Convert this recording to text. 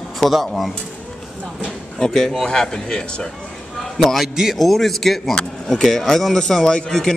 For that one. No. Okay. It won't happen here, sir. No, I did always get one. Okay, I don't understand why you can.